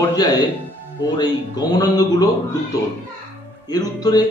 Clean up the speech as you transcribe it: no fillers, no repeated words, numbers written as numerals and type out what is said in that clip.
পর্যায়ে ওর এই গমনাঙ্গগুলো লুপ্ত হল? এর উত্তরে